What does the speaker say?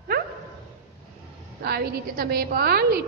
હા, તો આવી રીતે તમે પણ.